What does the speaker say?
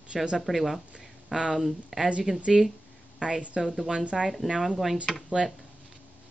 Shows up pretty well. As you can see, I sewed the one side. Now I'm going to flip.